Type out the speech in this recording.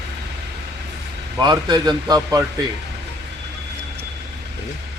ಭಾರತೀಯ ಜನತಾ ಪಾರ್ಟಿ.